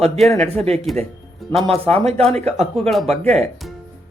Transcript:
ಅಧ್ಯಯನ ನಡೆಸಬೇಕಿದೆ. ನಮ್ಮ ಸಾಂವಿಧಾನಿಕ ಹಕ್ಕುಗಳ ಬಗ್ಗೆ.